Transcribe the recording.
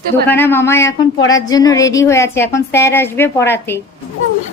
দুখানা মামাই এখন পড়ার জন্য রেডি হয়ে আছে, এখন স্যার আসবে পড়াতে।